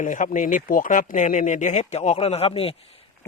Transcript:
เลยครับ นี่ปลวกครับ เนี่ย เดี๋ยวเห็ดจะออกแล้วนะครับ นี่